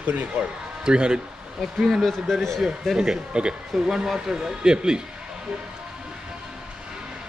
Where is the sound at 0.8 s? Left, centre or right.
Right.